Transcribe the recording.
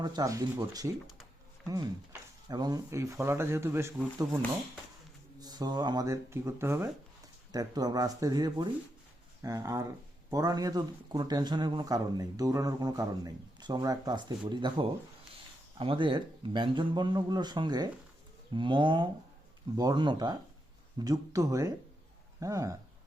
আমরা 4 দিন পড়ছি। এবং এই ফলাটা যেহেতু বেশ গুরুত্বপূর্ণ, সো আমাদের কি করতে হবে, তা একটু আমরা আস্তে ধীরে পড়ি। আর পড়া নিয়ে তো কোনো টেনশনের কোনো কারণ নেই, দৌড়ানোর কোনো কারণ নেই। সো আমরা একটু আস্তে পড়ি। দেখো, আমাদের ব্যঞ্জন বর্ণগুলোর সঙ্গে ম বর্ণটা যুক্ত হয়ে, হ্যাঁ।